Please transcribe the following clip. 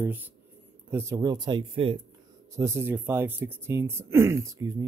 because it's a real tight fit. So this is your 5/16, excuse me.